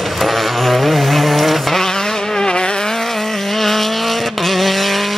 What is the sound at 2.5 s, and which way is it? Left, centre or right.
Vehicle, left.